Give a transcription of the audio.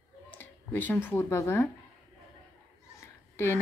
Question 4 बघा. 10.